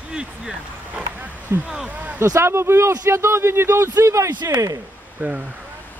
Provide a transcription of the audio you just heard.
To samo było w Światowie, nie doodzywaj się! Tak.